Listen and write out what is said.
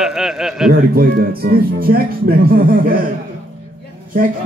We already played that song. This Chex Mix is good. Chex.